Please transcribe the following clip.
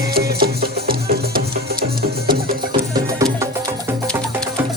(no speech)